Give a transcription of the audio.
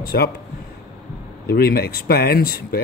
Up, the reamer expands, but